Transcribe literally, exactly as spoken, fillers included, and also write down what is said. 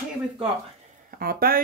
Here we've got our bow.